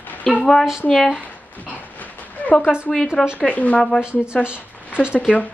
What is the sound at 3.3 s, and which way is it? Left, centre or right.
Speech, left.